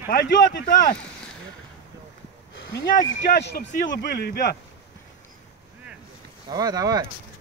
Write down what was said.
Пойдет, Виталь! Меняйте чаще, чтобы силы были, ребят. Давай, давай.